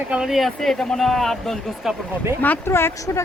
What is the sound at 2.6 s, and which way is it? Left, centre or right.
Speech, left.